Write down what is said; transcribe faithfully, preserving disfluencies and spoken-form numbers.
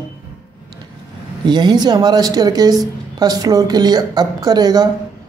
यहीं से हमारा staircase first floor के लिए अप करेगा।